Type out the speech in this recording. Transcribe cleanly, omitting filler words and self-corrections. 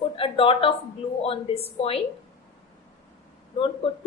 Put a dot of glue on this point. Don't put